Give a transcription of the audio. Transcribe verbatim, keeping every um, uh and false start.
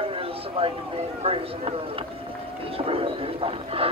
Somebody could be in prison for.